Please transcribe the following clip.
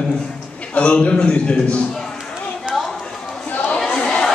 A little different these days.